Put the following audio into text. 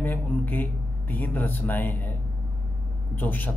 में उनकी 3 रचनाएं हैं जो।